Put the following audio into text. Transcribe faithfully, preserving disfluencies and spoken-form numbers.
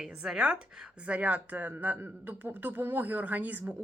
Заряд, заряд е, на- допомоги організму.